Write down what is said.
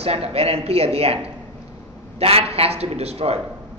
Of NNP at the end. That has to be destroyed.